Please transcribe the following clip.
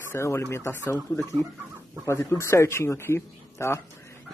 Alimentação, tudo aqui. Vou fazer tudo certinho aqui, tá?